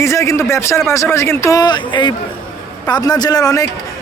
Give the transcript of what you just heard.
নিজের কিন্তু ব্যবসার পাশাপাশি কিন্তু এই পাবনা জেলার অনেক